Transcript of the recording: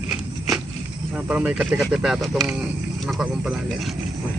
Parang may kate-kate pa yata itong nakuha kong palali.